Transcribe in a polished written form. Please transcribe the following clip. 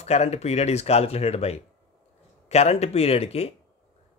Current period is calculated by current పీరియడ్కి.